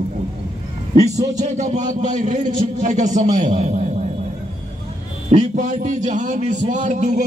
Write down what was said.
ये सोचे का बात भाई, ऋण चुकाए का समय है। ये पार्टी जहां निस्वार्थ दुगो।